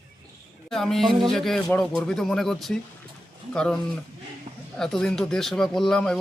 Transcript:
আমি নিজেকে বড় গর্বিত মনে করছি, কারণ এতদিন তো দেশ সেবা করলাম।